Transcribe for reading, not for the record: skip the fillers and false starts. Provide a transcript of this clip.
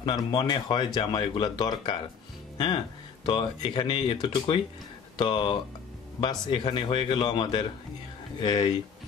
আপনার মনে হয় যে আমার এগুলা দরকার। হ্যাঁ, তো এখানে এতটুকুই। তো বাস এখানে হয়ে গেল আমাদের এই।